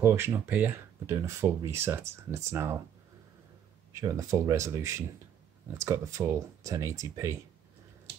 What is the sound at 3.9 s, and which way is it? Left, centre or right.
Speech, centre.